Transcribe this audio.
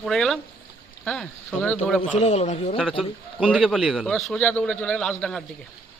পড়ে গেলাম, হ্যাঁ, সঙ্গে সঙ্গে দৌড়ে চলে গেল নাকি ওরা? তারা কোন দিকে পালিয়ে গেল? ওরা সোজা দৌড়ে চলে গেল আশডাঙ্গার দিকে।